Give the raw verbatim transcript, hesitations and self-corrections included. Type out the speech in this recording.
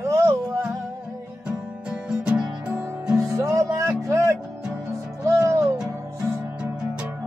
Oh, I saw my curtains close.